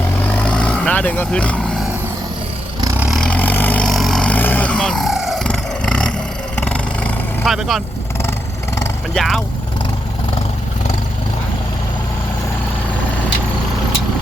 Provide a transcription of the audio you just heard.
หน้าดึงก็ขึ้น ถอยไปก่อน ถอยไปก่อน มันยาว